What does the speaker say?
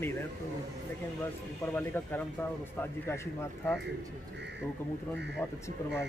नहीं रहे तो, लेकिन बस ऊपर वाले का करम था और उस्ताद जी का आशीर्वाद था, तो कबूतरों ने बहुत अच्छी परवाज़।